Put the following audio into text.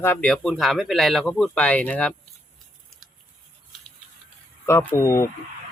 ครับ เดี๋ยวปูนขาวไม่เป็นไรเราก็พูดไปนะครับ ก็ปลูก